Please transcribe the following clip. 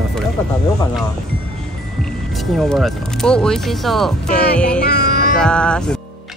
なんか食べようかな。チキンオーバーライスな。お、美味しそう。オッケー。あざーす。